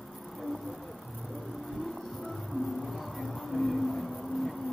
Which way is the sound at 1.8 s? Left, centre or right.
Centre.